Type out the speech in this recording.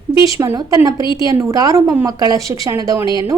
ಭೀಷ್ಮನು ತನ್ನ ಪ್ರೀತಿಯ ನೂರಾರು ಮೊಮ್ಮಕ್ಕಳ ಶಿಕ್ಷಣದ ಹೊಣೆಯನ್ನು.